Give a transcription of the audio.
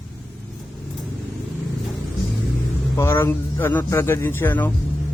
Parang ano talaga din siya, no?